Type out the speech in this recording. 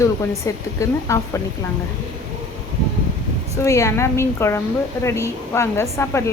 தூள் கொஞ்சம் சேர்த்துக்குன்னு ஆஃப் பண்ணிக்கலாங்க. சுவையான மீன் குழம்பு ரெடி. வாங்க சாப்பிடலாம்.